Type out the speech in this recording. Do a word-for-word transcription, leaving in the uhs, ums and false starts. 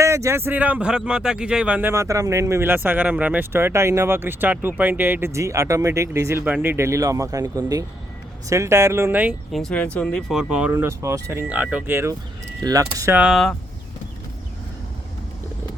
జై శ్రీరామ్, భరత్ మాతాకి జై, వందే మాతరం. నేను మీ Vilasagaram Ramesh. Toyota Innova Crysta two point eight G automatic diesel బండి ఢిల్లీలో అమ్మకానికి ఉంది. సెల్ టైర్లు ఉన్నాయి, ఇన్సూరెన్స్ ఉంది, four power windows, power steering, auto gear. Lakh.